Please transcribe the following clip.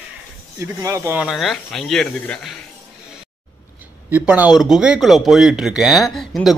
இதுக்கு மேலே போவானாங்க, நான் இங்கேயே இருந்துக்கிறேன். இப்போ நான் ஒரு குகைக்குள்ளே போயிட்டு இருக்கேன். இந்த